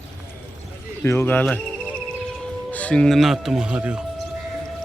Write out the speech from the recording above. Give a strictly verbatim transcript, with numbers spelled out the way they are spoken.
योग आलाय, सिंगनाथ महादेव.